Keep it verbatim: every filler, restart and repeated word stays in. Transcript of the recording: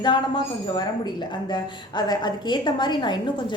நிதானமாக கொஞ்சம் வர முடியல. அந்த அதை அதுக்கேற்ற மாதிரி நான் இன்னும் கொஞ்சம்.